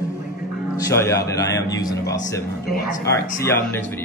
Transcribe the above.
Show y'all that I am using about 700 watts. All right, see y'all in the next video.